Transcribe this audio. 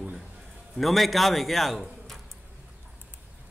No me cabe, ¿qué hago?